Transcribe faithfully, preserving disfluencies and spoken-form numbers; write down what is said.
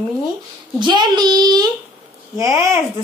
Me jelly. Yes.